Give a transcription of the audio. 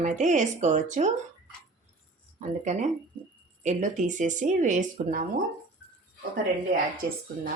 అయితే వేసుకోవచ్చు. అందుకనే ఎల్లో తీసేసి వేసుకున్నాము. ఒక 2 యాడ్ చేసుకుందాము.